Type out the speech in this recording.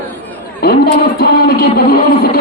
రెండవ స్థానానికి 15 సెకండ్లు.